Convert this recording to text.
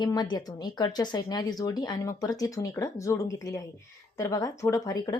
मध्यातून इकडच्या साईडने आधी जोडली आणि मग परत इथून इकडं जोडून घेतलेली आहे. तर बघा थोडंफार इकडं.